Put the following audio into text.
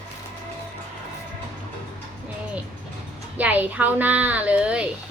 นี่ ใหญ่เท่าหน้าเลย